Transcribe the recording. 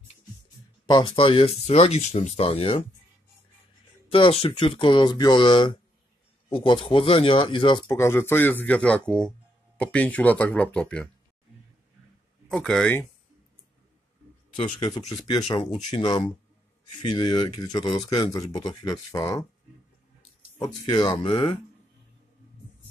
Pasta jest w tragicznym stanie. Teraz szybciutko rozbiorę układ chłodzenia i zaraz pokażę, co jest w wiatraku po 5 latach w laptopie. Ok. Troszkę tu przyspieszam, ucinam chwilę, kiedy trzeba to rozkręcać, bo to chwilę trwa. Otwieramy.